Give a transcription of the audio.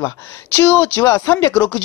中央値は360。